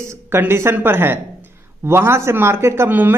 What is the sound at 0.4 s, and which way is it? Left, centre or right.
Speech, right.